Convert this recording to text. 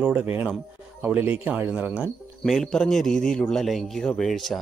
വേണം അവളിലേക്ക് ആഴ്ന്നിറങ്ങാൻ. മേൽപ്പറഞ്ഞ രീതിയിലുള്ള ലൈംഗിക വേഴ്ച.